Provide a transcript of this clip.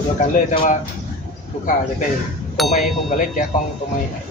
เดียวกันเลยแต่ว่า ลูกค้าอยากได้ตัวใหม่ผมก็เลยแกะกล่องตัวใหม่ให้